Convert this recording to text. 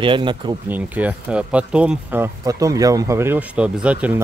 Реально крупненькие. Потом я вам говорил, что обязательно.